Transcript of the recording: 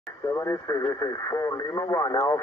Nobody this is 4 Lima 1 Alpha.